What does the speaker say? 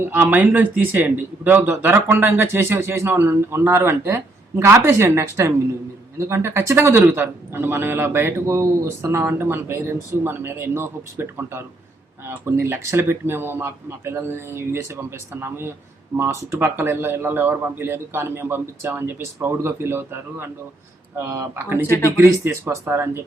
ఆ మైండ్లోంచి తీసేయండి. ఇప్పుడు దొరకకుండా ఇంకా చేసిన వాళ్ళు ఉన్నారు అంటే ఇంకా ఆపేసేయండి నెక్స్ట్ టైం మీరు, ఎందుకంటే ఖచ్చితంగా దొరుకుతారు. అండ్ మనం ఇలా బయటకు వస్తున్నామంటే మన పేరెంట్స్ మన మీద ఎన్నో హోప్స్ పెట్టుకుంటారు. కొన్ని లక్షలు పెట్టి మేము మా పిల్లల్ని యూఎస్ఏ పంపిస్తున్నాము, మా చుట్టుపక్కల ఇళ్ళలో ఎవరు పంపించలేదు కానీ మేము పంపించామని చెప్పేసి ప్రౌడ్గా ఫీల్ అవుతారు. అండ్ అక్కడి నుంచి డిగ్రీస్ తీసుకొస్తారని చెప్పి.